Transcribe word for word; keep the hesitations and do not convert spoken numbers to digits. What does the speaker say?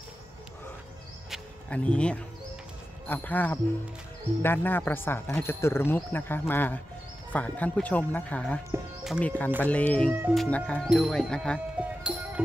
อันนี้ เอาภาพ ด้านหน้าปราสาทนะคะจตุรมุขนะคะมาฝากท่านผู้ชมนะคะก็มีการบรรเลงนะคะด้วยนะคะ